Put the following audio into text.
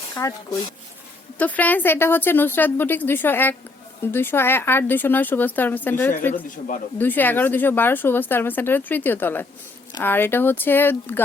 কাট কই? তো ফ্রেন্ডস, এটা হচ্ছে নুসরাত বুটিক্স, 201, 208, 209 সুবাস্তু আর্মি সেন্টারের 211, 212 সুবাস্তু আর্মি সেন্টারের তৃতীয় তলায়। আর এটা হচ্ছে।